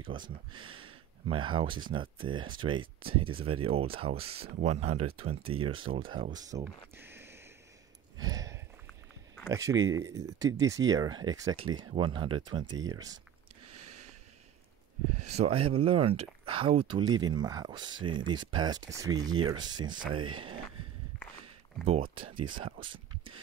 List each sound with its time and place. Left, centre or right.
0.0 s speech: centre
8.2 s a sound: centre
9.5 s speech: centre
13.7 s a sound: right
15.2 s speech: right
21.8 s speech: right